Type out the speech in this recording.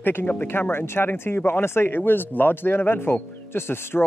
Picking up the camera and chatting to you, but honestly, it was largely uneventful. Just a stroll.